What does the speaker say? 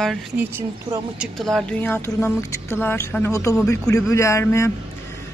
Niçin tura mı çıktılar, dünya turuna mı çıktılar? Hani otomobil kulübüler mi?